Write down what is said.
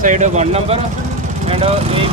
Side 1 number and.